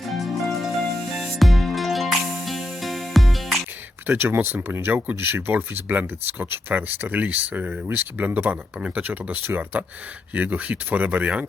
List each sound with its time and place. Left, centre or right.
0.1 s music: centre
4.0 s speech: right